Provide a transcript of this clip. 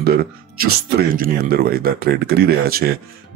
અંદર ચુસ્ત રેન્જની અંદર વાયદા ટ્રેડ કરી રહ્યા છે.